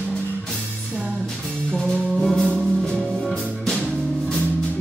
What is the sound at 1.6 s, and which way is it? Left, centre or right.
Music, centre.